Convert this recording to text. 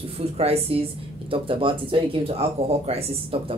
To food crisis, he talked about it. When it came to alcohol crisis, he talked about